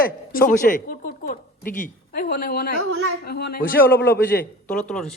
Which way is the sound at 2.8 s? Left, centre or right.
Right.